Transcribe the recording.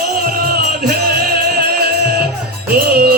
Radhe. O.